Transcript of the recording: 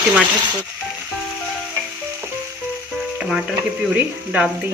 टमाटर की प्यूरी डाल दी।